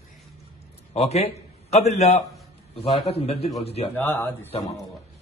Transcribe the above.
Okay، قبل لا ضايقت نبدل ولا جديات؟ لا عادي. تمام.